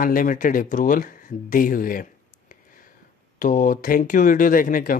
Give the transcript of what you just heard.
Unlimited approval दी हुई है। तो thank you video देखने का।